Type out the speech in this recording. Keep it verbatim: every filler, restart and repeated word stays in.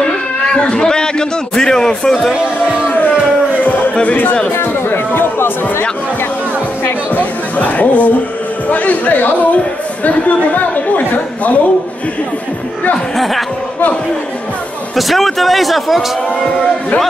Wat ben je eigenlijk aan het doen? Video of een foto? Of hebben jullie zelf? Job was het, hè? Ja. Ja. Kijk. Oh, oh. Waar is... Nee, hallo. Dat gebeurt bij mij allemaal nooit, hè? Hallo? Ja. Wat? Verschil moet te wezen, Fox.